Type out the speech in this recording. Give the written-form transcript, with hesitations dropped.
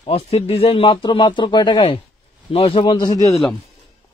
অস্থির ডিজাইন, মাত্র মাত্র কয় টাকায়? 950-এ দিয়ে দিলাম।